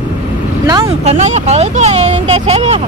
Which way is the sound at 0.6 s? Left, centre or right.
Centre.